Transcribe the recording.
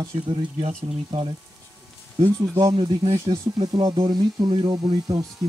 Și dăruit viață lumii tale. Însuți, Doamne, odihnește sufletul adormitului robului Tău,